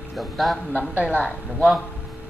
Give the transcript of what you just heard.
Động tác nắm tay lại, đúng không?